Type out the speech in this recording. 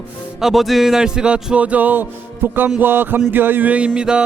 아버지, 날씨가 추워져 독감과 감기와 유행입니다.